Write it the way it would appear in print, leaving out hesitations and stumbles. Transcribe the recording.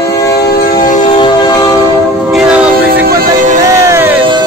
Guida 2053.